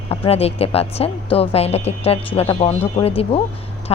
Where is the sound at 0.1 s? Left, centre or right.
Left.